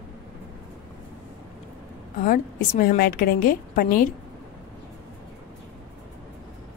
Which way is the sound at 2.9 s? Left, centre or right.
Left.